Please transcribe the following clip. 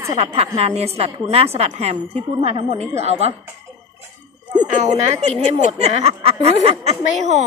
สลัดผักนาเนียสลัดทูน่าสลัดแฮมที่พูดมาทั้งหมดนี่คือเอาปะ เอานะ กินให้หมดนะ ไม่ห่อ